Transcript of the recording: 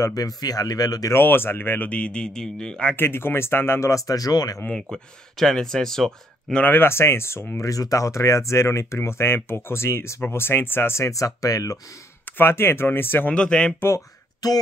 Al Benfica a livello di rosa, a livello anche di come sta andando la stagione comunque. Cioè, nel senso, non aveva senso un risultato 3-0 nel primo tempo, così proprio senza appello. Infatti entrano nel secondo tempo. Tu